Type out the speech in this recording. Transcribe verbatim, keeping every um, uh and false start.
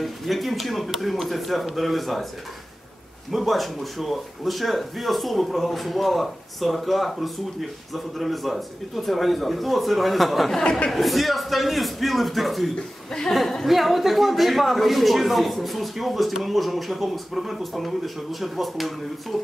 Яким чином підтримується ця федералізація? Ми бачимо, що лише дві особи проголосувало з сорока присутніх за федералізацію. І то це організатор. І то це організатор. Всі остальні вспіли втекти. Ні, от такого дві баби. Таким чином, в Сумській області ми можемо шляхом експерименту встановити, що лише два з половиною відсотки.